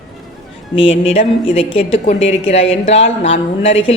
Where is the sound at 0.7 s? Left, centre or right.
Left.